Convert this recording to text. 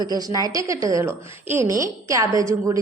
നോട്ടിഫിക്കേഷനായിട്ട് കിട്ടുകയുള്ളൂ. ഇനി ക്യാബേജും കൂടി.